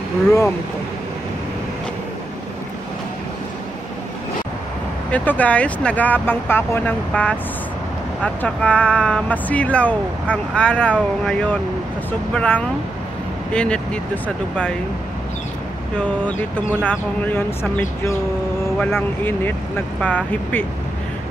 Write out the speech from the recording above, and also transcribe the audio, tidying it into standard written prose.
Room ko. Ito guys, nag-aabang pa ako ng bus at saka masilaw ang araw ngayon sa sobrang init dito sa Dubai. So dito muna ako ngayon sa medyo walang init, nagpahipi.